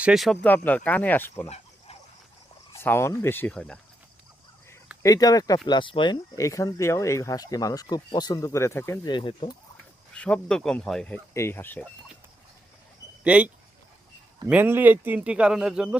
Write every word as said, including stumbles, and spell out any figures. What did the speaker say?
সেই শব্দ আপনার কানে আসবো না, সাউন্ড বেশি হয় না। এইটাও একটা প্লাস পয়েন্ট। এইখান দিয়েও এই হাঁসটি মানুষ খুব পছন্দ করে থাকেন, যেহেতু শব্দ কম হয় এই হাঁসের। এই মেনলি এই তিনটি কারণের জন্য।